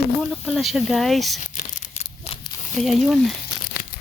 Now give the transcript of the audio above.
Bulak pala siya, guys. Kaya yun.